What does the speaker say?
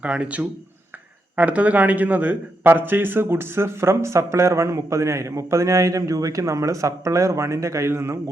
കാണിച്ചു. അടുത്തത് കാണിക്കുന്നത് purchase goods from supplier one 30,000. 30,000 രൂപയ്ക്ക് നമ്മൾ സപ്ലയർ വണ്ണിന്റെ കയ്യിൽ നിന്നും.